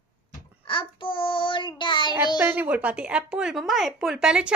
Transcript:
Apple नहीं बोल पाती, एप्पल मम्मा एप्पल। पहले।